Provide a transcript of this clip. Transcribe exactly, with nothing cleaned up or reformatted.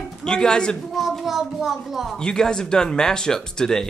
You guys have blah blah blah blah. You guys have done mashups today.